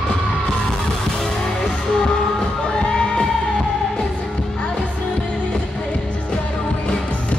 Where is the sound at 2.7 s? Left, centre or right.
Left.